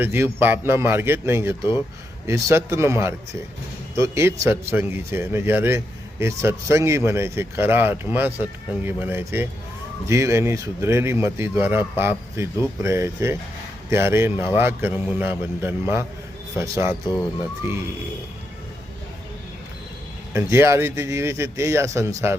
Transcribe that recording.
જીવ પાપના માર્ગે જ નહીં જતો, એ સતનો માર્ગ છે, તો એ જ સત્સંગી છે. અને જ્યારે એ સત્સંગી બને છે, ખરા અર્થમાં સત્સંગી બને છે, જીવ એની સુધરેલી મતિ દ્વારા પાપથી દૂર રહે છે, ત્યારે નવા કર્મોના બંધનમાં ફસાતો નથી. અને જે આ રીતે જીવે છે તે જ આ સંસાર.